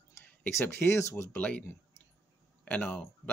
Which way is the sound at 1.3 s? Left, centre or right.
Centre.